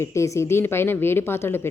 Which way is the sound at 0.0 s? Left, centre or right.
Left.